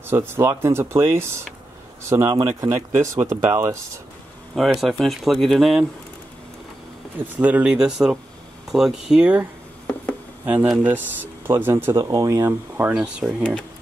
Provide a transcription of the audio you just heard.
So it's locked into place. So now I'm going to connect this with the ballast. Alright, so I finished plugging it in. It's literally this little plug here, and then this plugs into the OEM harness right here.